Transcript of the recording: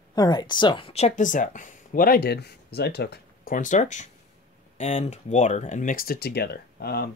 Alright, so check this out. What I did is I took cornstarch and water and mixed it together.